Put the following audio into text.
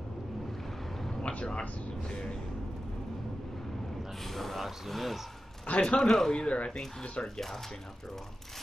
Watch your oxygen too. I don't even know what oxygen is. I don't know either. I think you just start gasping after a while.